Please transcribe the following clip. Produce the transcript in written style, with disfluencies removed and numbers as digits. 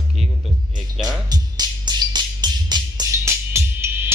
Lagi untuk high-nya.